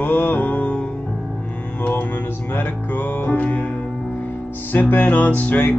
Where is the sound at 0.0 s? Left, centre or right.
Left.